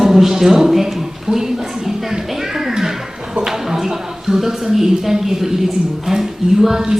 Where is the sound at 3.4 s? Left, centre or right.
Centre.